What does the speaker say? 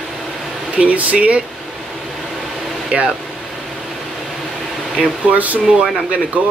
Can you see it? Yep. And pour some more, and I'm going to go